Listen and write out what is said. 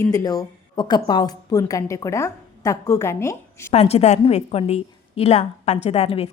ఇందులో ఒక పావు స్పూన్ కంటే కూడా తక్కువగానే పంచదారని వేసుకోండి. ఇలా పంచదారని.